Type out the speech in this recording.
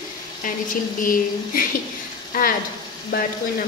And it will be hard, but when